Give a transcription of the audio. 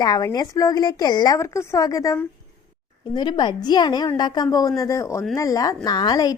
ലാവണ്യാസ് വ്ലോഗിലേക്ക് എല്ലാവർക്കും സ്വാഗതം. ഇന്നൊരു ബജ്ജിയാണ് ഉണ്ടാക്കാൻ പോകുന്നത്. ഒന്നല്ല, 4.